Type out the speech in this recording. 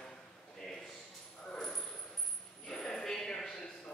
Names. You haven't been here since.